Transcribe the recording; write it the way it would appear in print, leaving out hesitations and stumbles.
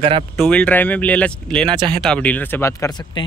अगर आप two wheel drive में भी लेना चाहें तो आप डीलर से बात कर सकते हैं।